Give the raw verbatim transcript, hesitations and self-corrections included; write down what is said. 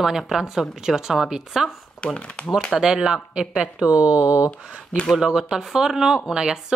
Domani a pranzo ci facciamo la pizza con mortadella e petto di pollo cotto al forno, una.